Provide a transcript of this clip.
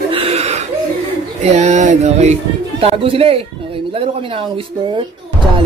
Ayan, okay. Tago sila eh. Okay, maglalaro kami ng Whisper Challenge.